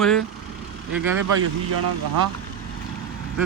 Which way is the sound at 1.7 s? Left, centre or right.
Right.